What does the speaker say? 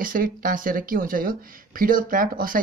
यसरी टाँसेर के हुन्छ, यो फ्रिडल क्राफ्ट।